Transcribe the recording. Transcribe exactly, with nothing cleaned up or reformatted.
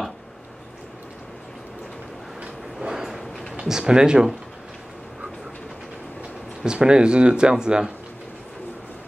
Exponential，exponential 就是这样子啊。